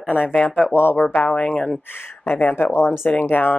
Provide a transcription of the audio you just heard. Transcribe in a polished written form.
And I vamp it while we're bowing, and I vamp it while I'm sitting down.